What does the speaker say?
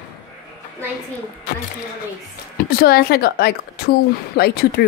19 more days. So that's like 2, 3.